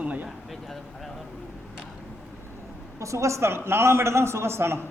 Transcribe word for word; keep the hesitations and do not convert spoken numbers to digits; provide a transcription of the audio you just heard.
ஐயா. இப்போ சுகஸ்தானம், நாலாம் இடம் தான் சுகஸ்தானம்.